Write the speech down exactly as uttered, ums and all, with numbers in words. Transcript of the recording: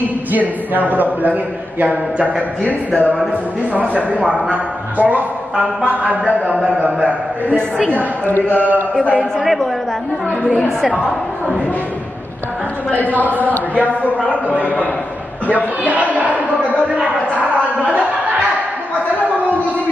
Jeans yang aku udah bilangin, yang jaket jeans dalamannya putih sama shirting warna polos tanpa ada gambar-gambar. Pusing. Lebih ke Ibu dancernya bawel banget, ibu dancer. Yang full color nggak boleh. Yang ya kan nggak ada full color, dia mau pacaran, nggak ada. Eh, mau pacaran apa mau ngurusin?